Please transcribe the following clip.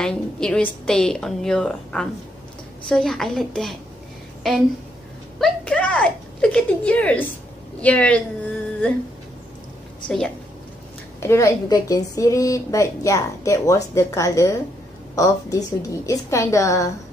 It will stay on your arm. So yeah, I like that. And my god, look at the ears. So yeah, I don't know if you guys can see it, but yeah, that was the color of this hoodie. It's kinda